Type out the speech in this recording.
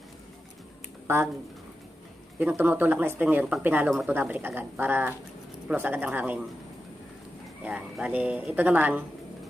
Pag yun ang tumutulak na spring na yun, pag pinalo mo ito, nabalik agad para close agad ang hangin. Yan, bali, ito naman,